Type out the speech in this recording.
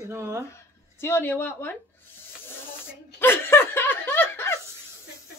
You know what? Tioni, you want one? No, thank you.